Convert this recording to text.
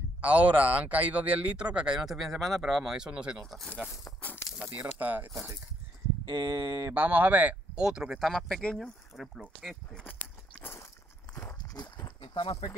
Ahora han caído 10 litros que cayeron este fin de semana, pero vamos, eso no se nota. Mirad, la tierra está seca. Vamos a ver otro que está más pequeño, por ejemplo, este. Mira, está más pequeño.